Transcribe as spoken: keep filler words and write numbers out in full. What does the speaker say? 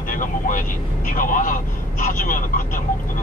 내가 먹어야지. 네가 와서 사주면 그때 먹더라도.